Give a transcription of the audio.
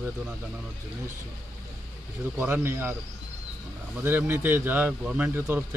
বেদনা জানানোর জন্য এসেছি, কিছু তো করার নেই। আর আমাদের এমনিতে যা গভর্নমেন্টের তরফ থেকে।